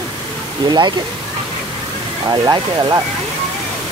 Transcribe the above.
You like it? I like it a lot.